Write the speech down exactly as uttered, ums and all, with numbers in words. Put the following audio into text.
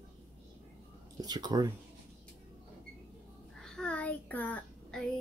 It's recording. Hi guys.